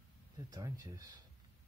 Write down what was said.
De tandjes.